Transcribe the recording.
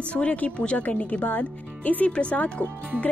सूर्य की पूजा करने के बाद इसी प्रसाद को।